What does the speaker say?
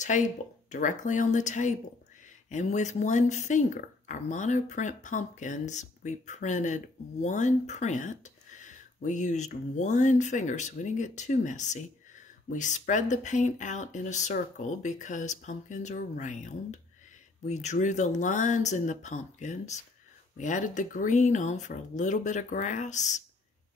Table, directly on the table. And with one finger, our monoprint pumpkins, we printed one print. We used one finger so we didn't get too messy. We spread the paint out in a circle because pumpkins are round. We drew the lines in the pumpkins. We added the green on for a little bit of grass.